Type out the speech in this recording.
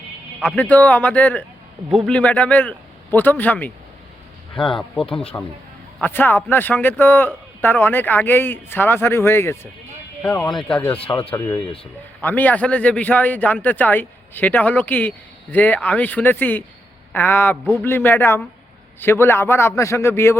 আপনি তো আমাদের বুবলি ম্যাডামের প্রথম স্বামী। হ্যাঁ, প্রথম স্বামী। আচ্ছা, আপনার সঙ্গে তো তার অনেক আগেই ছাড়াছাড়ি হয়ে গেছে। হ্যাঁ, অনেক আগে ছাড়াছাড়ি হয়ে গেছিলো। আমি আসলে যে বিষয় জানতে চাই সেটা হলো কি, যে আমি শুনেছি বুবলি ম্যাডাম সে বলে আবার আপনার সঙ্গে বিয়ে।